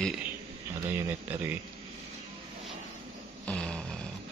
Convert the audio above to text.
Ada unit dari.